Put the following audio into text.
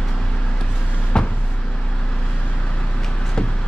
(no speech)